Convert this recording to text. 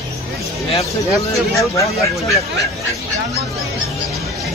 Lab से बहुत अच्छा लगता है।